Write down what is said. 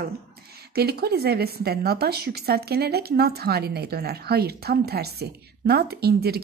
Glikoliz evresinde NADH yükseltgenerek NAD haline döner. Hayır, tam tersi. NAD indirgenir.